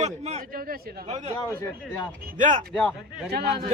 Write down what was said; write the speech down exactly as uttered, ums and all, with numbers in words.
द्या हो शेठ, द्या. द्या. द्या. गरीब माणसं.